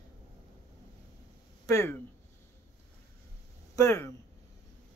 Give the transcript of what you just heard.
Boom. Boom.